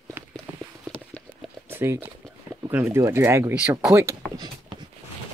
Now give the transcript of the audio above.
See, I'm gonna do a drag race real quick.